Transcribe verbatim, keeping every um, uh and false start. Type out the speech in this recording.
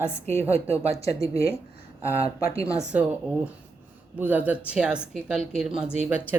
আজকেই হয়তো বাচ্চা দিবে। আর পাটি মাছও ও বোঝা যাচ্ছে আজকে কালকের মাঝেই বাচ্চা।